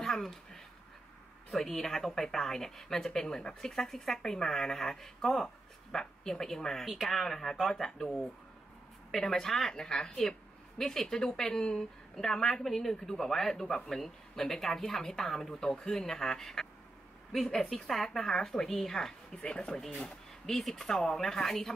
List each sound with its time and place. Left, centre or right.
0.0 s a sound: centre
1.5 s a woman's voice: centre
19.3 s speech: left
20.4 s a woman's voice: centre